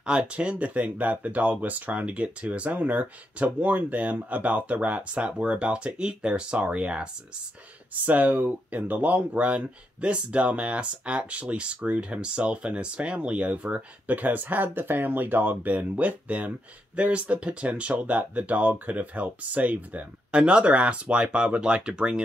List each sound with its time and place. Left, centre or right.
0.0 s speech: centre
7.9 s speech: right